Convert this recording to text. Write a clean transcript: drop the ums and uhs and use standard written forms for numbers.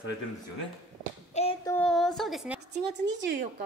されてるんですよね。そうですね。7月24日。